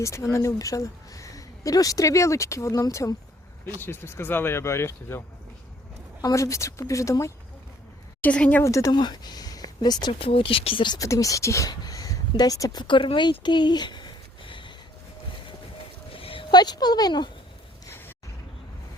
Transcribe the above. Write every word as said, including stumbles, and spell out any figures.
Якщо вона не убіжала. Ілюш, три білочки в одному цьому. Видишь, если бы сказала, я бы орешки взял. А може, быстро побіжу домой? Я зганяла додому. Быстро по орішки, зараз подивимося, чи вдасться покормити. Хочеш половину?